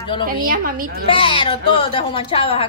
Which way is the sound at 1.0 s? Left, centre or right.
Centre.